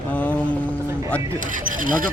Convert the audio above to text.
नगर.